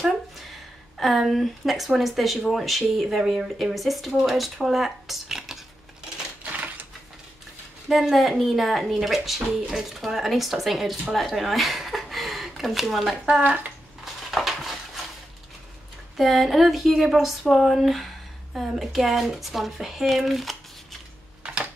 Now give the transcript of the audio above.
Next one is the Givenchy Very Irresistible Eau de Toilette. Then the Nina Ricci Eau de Toilette. I need to stop saying Eau de Toilette, don't I? Comes in one like that. Then another Hugo Boss one. Again, it's one for him.